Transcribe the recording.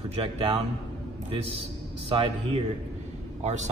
Project down this side here, our